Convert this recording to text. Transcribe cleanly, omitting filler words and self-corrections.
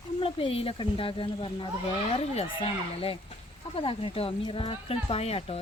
നമ്മളെ പെരിയിലൊക്കെ ഉണ്ടാക്കുക എന്ന് പറഞ്ഞാൽ അത് വേറൊരു രസമാണല്ലോ അല്ലേ. അപ്പോൾ അതാക്കണം കേട്ടോ, മിറാക്കിൾ പായ കേട്ടോ.